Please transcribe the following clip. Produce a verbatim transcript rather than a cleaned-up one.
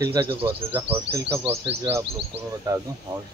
का जो प्रोसेस है, हॉस्टल का प्रोसेस जो है आप लोग को मैं बता दूं।